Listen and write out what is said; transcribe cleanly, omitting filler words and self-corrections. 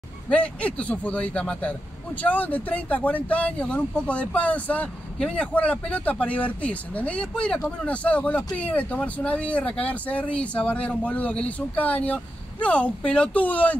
¿Ve? Esto es un futbolista amateur. Un chabón de 30, 40 años con un poco de panza que viene a jugar a la pelota para divertirse, ¿entendés? Y después ir a comer un asado con los pibes, tomarse una birra, cagarse de risa, bardear a un boludo que le hizo un caño. No, un pelotudo.